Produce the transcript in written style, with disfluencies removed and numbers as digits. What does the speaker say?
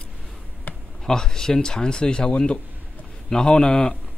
好，先尝试一下温度，然后呢，